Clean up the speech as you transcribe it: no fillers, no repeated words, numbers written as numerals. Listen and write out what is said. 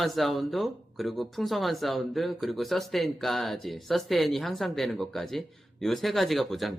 사운드, 그리고 풍성한 사운드, 그리고 sustain까지, sustain이 향상되는 것까지 요 세 가지가 보장.